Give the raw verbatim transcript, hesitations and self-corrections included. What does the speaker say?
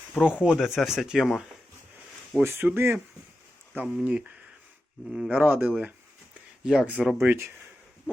Проходить ця вся тема ось сюди. Там мені м, радили, як зробити.